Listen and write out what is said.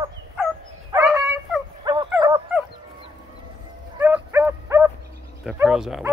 That Pearl's out.